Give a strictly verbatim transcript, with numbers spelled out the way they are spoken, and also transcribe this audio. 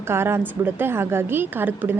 ಖಾರ ಅನಿಸ್ಬಿಡುತ್ತೆ. ಹಾಗಾಗಿ ಖಾರದ ಪುಡಿನ.